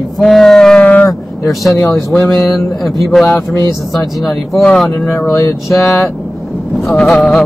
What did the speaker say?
They're sending all these women and people after me since 1994 on internet-related chat.